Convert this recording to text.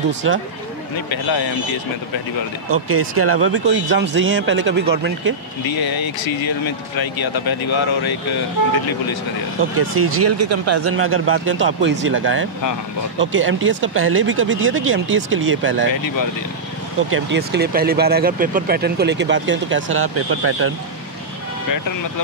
दूसरा? नहीं, पहला है MTS में तो पहली बार दिया। ओके, इसके अलावा भी कोई एग्जाम्स दिए हैं पहले कभी गवर्नमेंट के? दिए हैं, एक CGL में ट्राई किया था पहली बार और एक दिल्ली पुलिस में दिया। ओके, CGL के कंपैरिजन में अगर बात करें तो आपको इजी लगा है? हाँ, बहुत। ओके, MTS का पहले भी कभी दिया था कि MTS के लिए पहला है? पहली बार दिया। ओके, MTS के लिए पहली बार है। अगर पेपर पैटर्न को लेके बात करें तो कैसा रहा paper pattern? Pattern मतलब